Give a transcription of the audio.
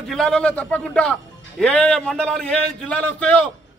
జిల్లాలలో తప్పకుండా ఏ ఏ మండలాలు ఏ ఏ జిల్లాలు వస్తాయో.